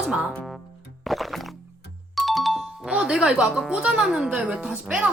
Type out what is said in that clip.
하지 마. 내가 이거 아까 꽂아놨는데 왜 다시 빼놨어?